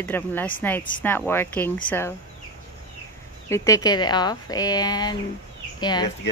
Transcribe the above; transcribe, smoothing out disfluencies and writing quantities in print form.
Drum last night, it's not working, so we take it off and yeah.